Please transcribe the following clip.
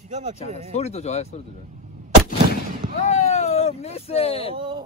기가 막히네. 자, 소리도 좋아요, 소리도 좋아요. 오, 미스.